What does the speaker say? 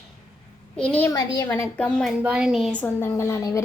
இனிய மதிய வணக்கம் அன்பான நேய சொந்தங்கள் அனைவருக்கும்.